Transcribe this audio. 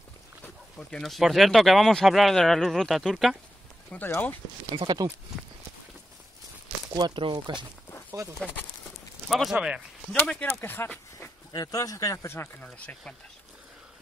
Porque no sé. Por cierto, que vamos a hablar de la ruta turca. ¿Cuánto llevamos? Enfoca tú. 4 casi. Enfoca tú, Vamos a ver. Yo me quiero quejar de todas aquellas personas que no lo sé cuántas.